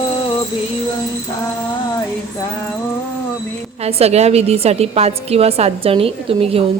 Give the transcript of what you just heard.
ह्या सगळ्या विधीसाठी 5 किंवा 7 जणी तुम्ही घेऊन.